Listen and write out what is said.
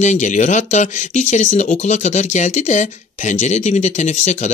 Geliyor. Hatta bir keresinde okula kadar geldi de pencere dibinde teneffüse kadar.